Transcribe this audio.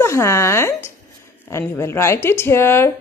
The hand and you will write it here.